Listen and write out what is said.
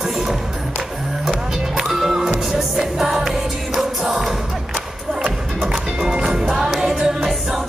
Je sais parler du beau temps, parler de mes.